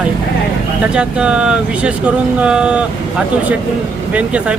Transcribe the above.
आहे. त्याच्यात विशेष करून अतुल शेठ बेनके साहेब.